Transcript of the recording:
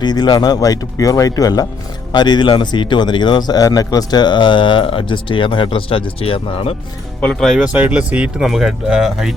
രീതിയിലാണ്, white pure വൈറ്റും അല്ല, ആ രീതിയിലാണ് സീറ്റ് വന്നിരിക്കുന്നത്. Neck rest adjust ചെയ്യാവുന്ന, head rest adjust ചെയ്യാവുന്നതാണ്. അതുപോലെ ഡ്രൈവർ സൈഡിലെ സീറ്റ് നമുക്ക് ഹൈറ്റ്.